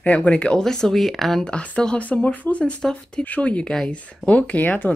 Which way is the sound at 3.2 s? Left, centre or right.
Left.